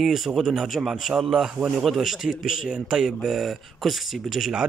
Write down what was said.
وغدوه نهار الجمعة ان شاء الله، واني غدوه شتيت باش نطيب كسكسي بالدجاج العدس.